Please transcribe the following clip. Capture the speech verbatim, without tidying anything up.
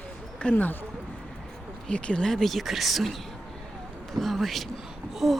Канал. Які лебеді красуні плавають. О,